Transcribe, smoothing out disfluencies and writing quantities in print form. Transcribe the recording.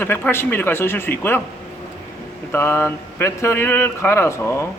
180mm까지 쓰실 수 있고요. 일단 배터리를 갈아서.